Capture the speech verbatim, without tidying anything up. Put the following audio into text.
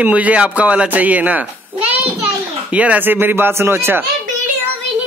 मुझे आपका वाला चाहिए ना। नहीं चाहिए यार, ऐसे मेरी बात सुनो। अच्छा। वीडियो भी।